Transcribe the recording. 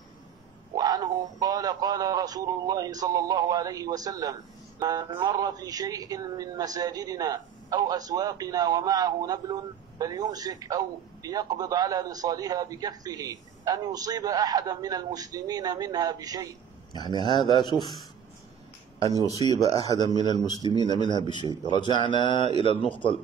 وعنه قال: قال رسول الله صلى الله عليه وسلم: من مر في شيء من مساجدنا أو أسواقنا ومعه نبل فليمسك أو ليقبض على نصالها بكفه، أن يصيب أحدا من المسلمين منها بشيء. يعني هذا شوف، أن يصيب أحدا من المسلمين منها بشيء. رجعنا إلى النقطة.